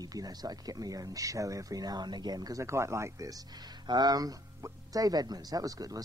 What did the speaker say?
You know, so I could get my own show every now and again, because I quite like this. Dave Edmunds, that was good, wasn't